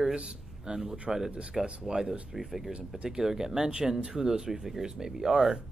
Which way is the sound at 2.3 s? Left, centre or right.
Centre.